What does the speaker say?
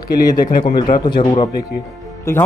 के लिए देखने को मिल रहा है, तो ज़रूर आप देखिए। तो यहाँ।